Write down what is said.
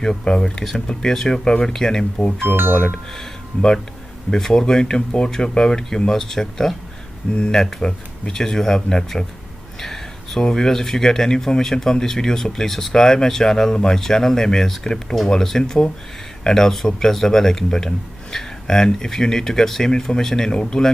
Your private key. Simple paste your private key and import your wallet. But before going to import your private key, you must check the network, which is you have network. So viewers, if you get any information from this video, so please subscribe my channel. My channel name is Crypto Wallets Info, and also press the bell icon button. And if you need to get same information in Urdu language,